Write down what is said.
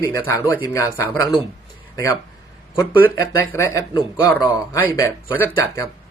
นิคแนวทางด้วยทีมงาน3พลังหนุ่มนะครับโค้ชปื๊ดแอดแท็กและแอดหนุ่มก็รอให้แบบสวยจัดๆครับ